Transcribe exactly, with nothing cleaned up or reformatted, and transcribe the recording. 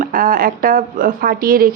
একটা ফাটিয়ে রেখে।